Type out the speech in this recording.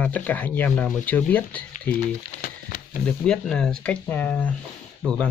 Tất cả anh em nào mà chưa biết thì được biết là cách đổi bằng.